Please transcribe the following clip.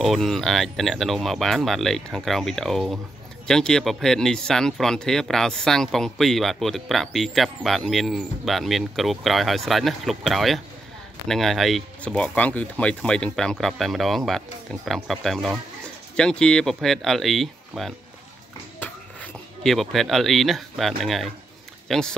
អូនអាចតំណតំណងមកបានបាទលេខខាងក្រោមវីដេអូអញ្ចឹងជាប្រភេទ Nissan Frontier ប្រើសាំងប៉ុង2បាទពណ៌ទឹកប្រាក់2កាប់បាទមានបាទមានក្របក្រោយហើយស្រេចណាក្លុបក្រោយហ្នឹងហើយហើយសបកកង់គឺថ្មីថ្មីទាំង5គ្រាប់តែម្ដងបាទទាំង5គ្រាប់តែម្ដងអញ្ចឹងជាប្រភេទ LE បាទជាប្រភេទ LE ណាបាទហ្នឹងហើយអញ្ចឹង។